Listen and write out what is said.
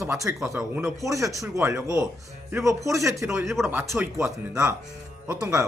맞춰 입고 왔어요. 오늘 포르쉐 출고하려고 일부러 포르쉐 티로 일부러 맞춰 입고 왔습니다. 어떤가요?